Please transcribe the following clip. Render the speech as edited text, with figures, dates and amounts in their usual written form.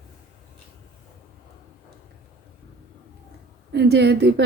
যে দুই।